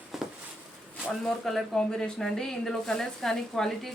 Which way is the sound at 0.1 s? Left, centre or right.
Centre.